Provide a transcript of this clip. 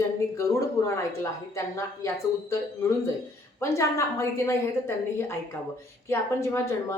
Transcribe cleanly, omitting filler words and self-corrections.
ज्यांनी गरुड पुराण ऐकलं आहे त्यांना याचं उत्तर मिळून जाईल, पण ज्यांना माहिती नाही आहे तर त्यांनी हे ऐकावं की आपण जेव्हा जन्माला